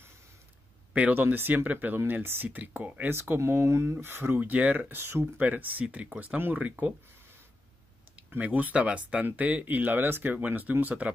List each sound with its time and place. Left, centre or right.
1.1 s speech: right
3.3 s speech: right
3.9 s speech: right
4.4 s speech: right
5.2 s speech: right
8.4 s speech: right